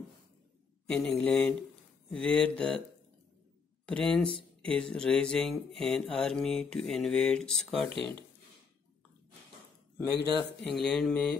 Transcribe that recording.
In England, where the prince is raising an army to invade Scotland. Macduff England में।